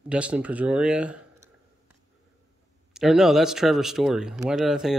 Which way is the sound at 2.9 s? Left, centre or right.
Centre.